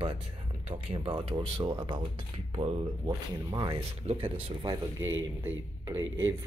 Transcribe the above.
But I'm talking about also about people working in mines. Look at the survival game they play every.